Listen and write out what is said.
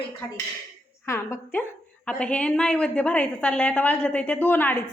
खाली. हां, बघते. आता हे नैवेद्य भरायचं चाललंय. आता वाजलं तर ते 2-2:30.